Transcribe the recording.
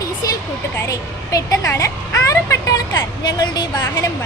TCL കൂട്ടുകാരെ, പെട്ടെന്നാണ് 6 പട്ടാളക്കാർ ഞങ്ങളുടെ വാഹനം.